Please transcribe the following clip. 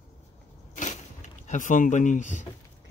Have fun, bunnies.